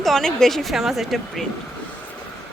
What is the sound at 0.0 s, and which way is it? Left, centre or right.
Speech, centre.